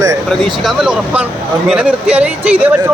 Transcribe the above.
പ്രതീക്ഷിക്കാന്നല്ല, ഉറപ്പാണ്. ഇങ്ങനെ നിർത്തിയാലേ ചെയ്തേ പറ്റുള്ളൂ.